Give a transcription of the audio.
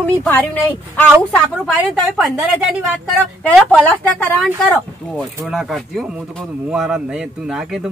મી ભાર્યું નહીં, આવું સાપરું ભાર્યું. તમે 15,000 ની વાત કરો, પેલા પલાસ્ટર કરાવવાનું કરો. તું ઓછો ના કરતી હો, હું તો કહું હું આરામ નહીં, તું ના કે તો.